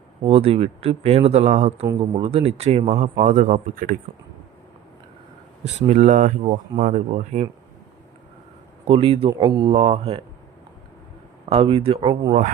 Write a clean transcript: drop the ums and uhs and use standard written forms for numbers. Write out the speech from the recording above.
ஓதிவிட்டு பேணுதலாக தூங்கும் பொழுது நிச்சயமாக பாதுகாப்பு கிடைக்கும். பிஸ்மில்லாஹிர் ரஹ்மானிர் ரஹீம். குலிது அல்லாஹ அவிது.